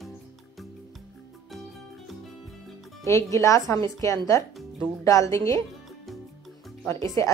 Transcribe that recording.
एक गिलास हम इसके अंदर दूध डाल देंगे और इसे।